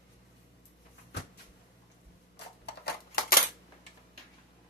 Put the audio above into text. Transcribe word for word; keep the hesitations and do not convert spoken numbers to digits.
(no speech)